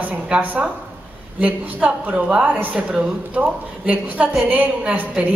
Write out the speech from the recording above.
En casa, les gusta probar ese producto, les gusta tener una experiencia.